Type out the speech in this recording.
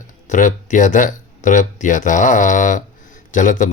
திருப்தியத திருப்தியதா. ஜலத்தை.